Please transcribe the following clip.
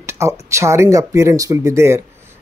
Charring appearance will be there.